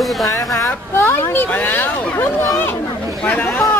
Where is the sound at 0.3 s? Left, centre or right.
Left.